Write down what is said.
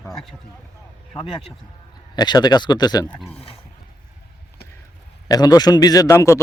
একসাথে, সবই একসাথে। একসাথে কাজ করতেছেন। এখন রসুন বীজের দাম কত?